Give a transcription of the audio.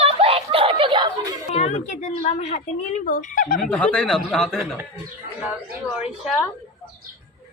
আমি কে যেন আমার হাতে নিয়ে নিবো। হাতেই না, তুমি হাতেই না। Love you, Orisha.